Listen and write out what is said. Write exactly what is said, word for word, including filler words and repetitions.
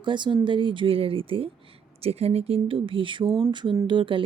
সুন্দরী জুয়েলারিতে, যেখানে কিন্তু ভীষণ সুন্দর।